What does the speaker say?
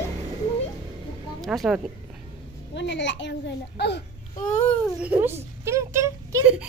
Awas lo. Ngono lek yang ngono. Terus cil cil cil.